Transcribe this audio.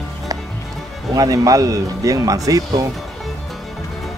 Un animal bien mansito.